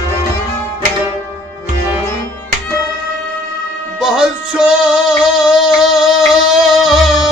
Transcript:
بہٕ حض چھُس۔